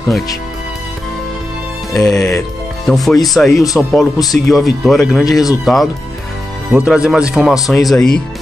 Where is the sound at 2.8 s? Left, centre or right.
Centre.